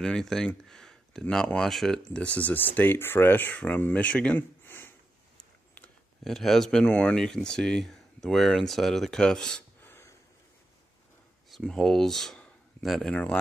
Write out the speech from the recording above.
Anything. Did not wash it. This is a State Fresh from Michigan. It has been worn. You can see the wear inside of the cuffs. Some holes in that inner